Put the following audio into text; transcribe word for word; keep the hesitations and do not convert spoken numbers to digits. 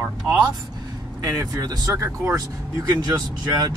Off. And if you're the circuit course, you can just judge.